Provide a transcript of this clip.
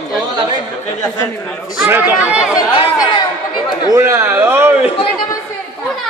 Una, dos. Un poquito más cerca.